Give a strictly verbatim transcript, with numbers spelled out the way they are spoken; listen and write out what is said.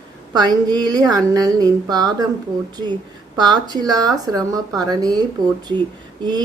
பைஞ்ஞீலி அண்ணல் நின் பாதம் போற்றி. பாச்சிலா சிரம பரனே போற்றி.